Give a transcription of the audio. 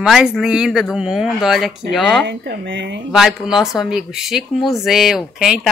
Mais linda do mundo, olha aqui, ó. Também. Vai pro nosso amigo Chico Museu. Quem tá